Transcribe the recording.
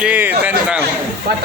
Okay, 10,000.